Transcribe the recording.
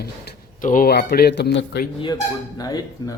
તો આપણે તમને કહી દઈએ ગુડ નાઇટ.